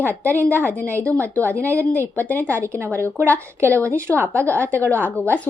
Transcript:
10ರಿಂದ 15 ಮತ್ತು 15ರಿಂದ 20ನೇ ತಾರೀಕಿನವರೆಗೂ ಕೂಡ ಕೆಲವೊಂದಿಷ್ಟು ಅಪಘಾತಗಳು ಆಗುವ.